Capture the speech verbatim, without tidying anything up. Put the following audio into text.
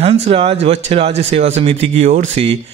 हंसराज वच्छराज सेवा समिति की ओर से।